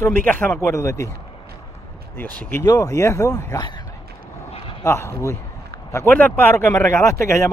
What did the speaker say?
En mi casa me acuerdo de ti. Digo, chiquillo, ¿y eso? Ah, uy. ¿Te acuerdas el pájaro que me regalaste que se llama?